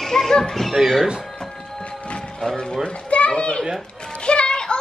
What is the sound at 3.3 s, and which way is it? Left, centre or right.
Speech, left.